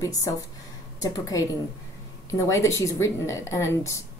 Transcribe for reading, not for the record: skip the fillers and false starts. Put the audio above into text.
Bit self-deprecating in the way that she's written it, and